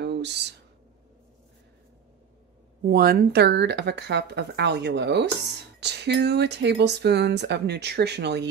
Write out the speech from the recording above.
1/3 of a cup of allulose, 2 tablespoons of nutritional